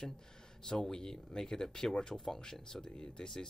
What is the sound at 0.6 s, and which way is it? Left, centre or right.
Speech, centre.